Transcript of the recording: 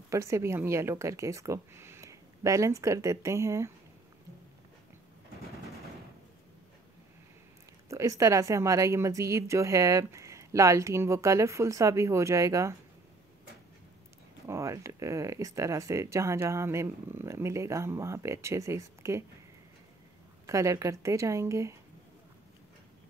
ऊपर से भी हम येलो करके इसको बैलेंस कर देते हैं। तो इस तरह से हमारा ये मज़ीद जो है लालटीन वो कलरफुल सा भी हो जाएगा। और इस तरह से जहाँ जहाँ हमें मिलेगा हम वहाँ पे अच्छे से इसके कलर करते जाएंगे।